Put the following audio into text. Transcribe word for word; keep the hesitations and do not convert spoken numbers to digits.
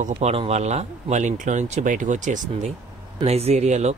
ఇవ్వకపోవడం వల్ల వాళ్ళ ఇంట్లో నుంచి బయటకు వచ్చేసింది. నైజీరియాలో.